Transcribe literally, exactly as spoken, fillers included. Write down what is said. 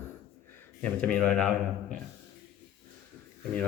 เนี่ยมันจะมีรอยร้าวอยู่ครับเนี่ย จะมีรอย